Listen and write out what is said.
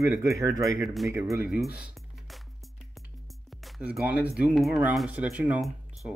Give it a good hair dry here to make it really loose. His gauntlets do move around, just to let you know. So